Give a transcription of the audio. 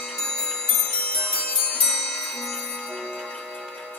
(no speech)